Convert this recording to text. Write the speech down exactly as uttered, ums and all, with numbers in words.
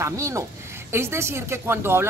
Camino. Es decir, que cuando hablan